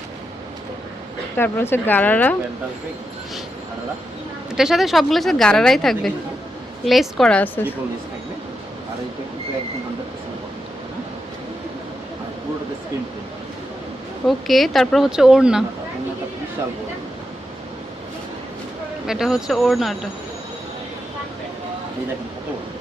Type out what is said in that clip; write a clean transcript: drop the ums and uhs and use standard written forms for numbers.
তারপর হচ্ছে গারারা। প্যান্ট আসবে গারারা। এটার সাথে সবগুলোর সাথে গারারাই থাকবে, লেস করা আছে। ট্রিপল লেস থাকবে। আর এটা কিন্তু একদম 100% কটন, হ্যাঁ? আর পুরোটাতে স্ক্রিন প্রিন্ট। ওকে, তারপর হচ্ছে ওড়না। ওড়নাটা বিশাল বড়। এটা হচ্ছে ওড়নাটা। এই দেখেন কত বড়।